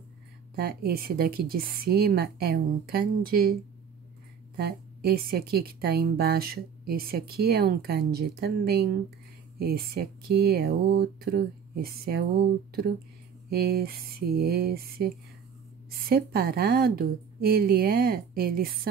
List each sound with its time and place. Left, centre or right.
0.6 s speech: right
4.6 s a woman's voice: right